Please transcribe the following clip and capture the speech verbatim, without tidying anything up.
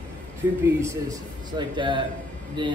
Two pieces, it's like that. Then.